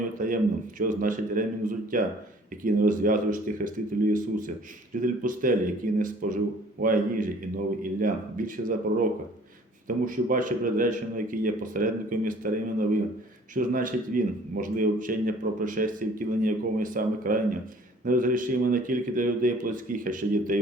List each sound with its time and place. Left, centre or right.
0.2 s a man's voice: right